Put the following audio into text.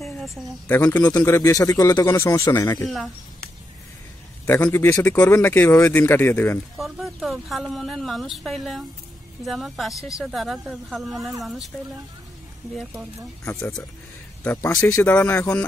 তা এখন কি নতুন করে বিয়ে শাদী করলে তো কোনো সমস্যা নাই নাকি? না। তা এখন কি বিয়ে শাদী করবেন নাকি এইভাবে দিন কাটিয়ে দেবেন? করবো তো, ভালো মনের মানুষ পাইলে, যে আমার পাশে এসে দাঁড়াবে, ভালো মনের মানুষ পাইলে বিয়ে করব। আচ্ছা আচ্ছা, তা পাশে এসে দাঁড়ানো এখন।